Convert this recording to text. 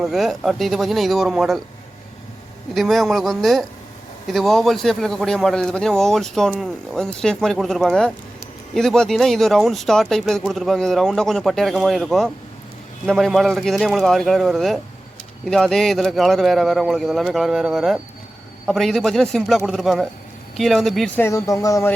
உங்களுக்கு. அடுத்து இது பார்த்தீங்கன்னா இது ஒரு மாடல். இதுவுமே உங்களுக்கு வந்து இது ஓவல் ஷேப்பில் இருக்கக்கூடிய மாடல். இது பார்த்தீங்கன்னா ஓவல் ஸ்டோன் வந்து ஷேப் மாதிரி கொடுத்துருப்பாங்க. இது பார்த்தீங்கன்னா இது ரவுண்ட் ஸ்டார் டைப்பில் இது கொடுத்துருப்பாங்க. இது ரவுண்டாக கொஞ்சம் பட்டையாக இருக்க மாதிரி இருக்கும். இந்த மாதிரி மாடல் இருக்குது. இதுலேயும் உங்களுக்கு 6 கலர் வருது. இது அதே இதில் கலர் வேறு வேறு உங்களுக்கு. இதெல்லாமே கலர் வேறு வேறு. அப்புறம் இது பார்த்தீங்கன்னா சிம்பிளாக கொடுத்துருப்பாங்க. கீழே வந்து பீட்ஸ்லாம் எதுவும் தொங்காத மாதிரி.